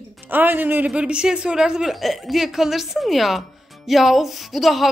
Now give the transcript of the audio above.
Aynen öyle, böyle bir şey söylerse böyle "E" diye kalırsın ya. Ya of, bu da.